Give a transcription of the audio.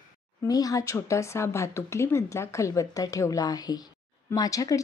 मी हा छोटासा भातुकलीमधला खलबत्ता ठेवला आहे. माझ्याकडे.